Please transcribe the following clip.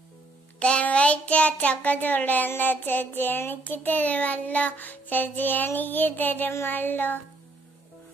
തേൻ ചക്ക തുറന്ന ചേച്ചി എനിക്ക് തരുമല്ലോ, ചേച്ചി എനിക്ക് തരുമല്ലോ.